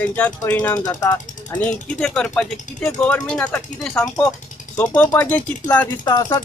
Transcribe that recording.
तेंच्यार परिणाम जाता. आनी कितें करपाचें, कितें गव्हर्मेंट आतां कितें सामको सोंपोवपाचें चिंतलां दिसता. असोच.